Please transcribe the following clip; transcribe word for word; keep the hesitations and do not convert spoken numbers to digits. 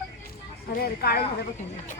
अरे अरे, काळे झालं बघ.